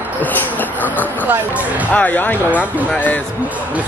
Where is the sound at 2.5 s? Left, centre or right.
Right.